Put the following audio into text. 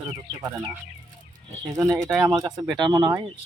ঢুকতে পারে না। সেই জন্য এটাই আমার কাছে বেটার মনে হয়।